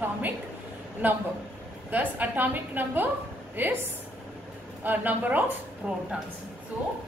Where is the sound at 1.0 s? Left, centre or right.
Right.